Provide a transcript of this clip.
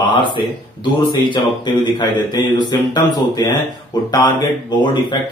बाहर से दूर से ही चमकते हुए दिखाई देते हैं। ये जो सिम्टम्स होते हैं वो target board effect.